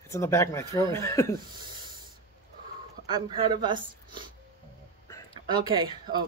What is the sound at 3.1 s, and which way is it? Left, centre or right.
Speech, centre.